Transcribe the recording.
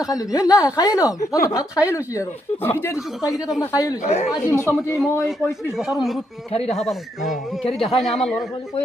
খাই ল'বি। নাই, খায়ে ল'ম, তাৰমানে ভাত খায়ে লৈছি আৰু যিকেইটা দিছোঁ গোটাইকেইটা তাৰমানে খায়ে লৈছি। আজি মোটামুটি মই 35 বছৰৰ মূৰত ভিক্ষাৰী দেখা পালোঁ। ভিক্ষাৰী দেখাই নাই। আমাৰ ল'ৰা ছোৱালী কৈ।